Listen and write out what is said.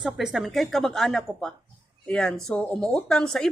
Sa place namin, kahit kamag-anak ko pa. Ayan, so umuutang sa iba.